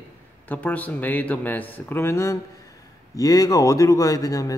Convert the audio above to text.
The person made a mess. 그러면은 얘가 어디로 가야 되냐면.